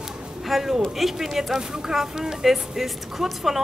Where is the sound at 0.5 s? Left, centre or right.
Centre.